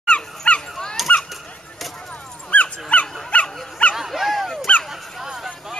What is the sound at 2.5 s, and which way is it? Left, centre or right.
Dog, left.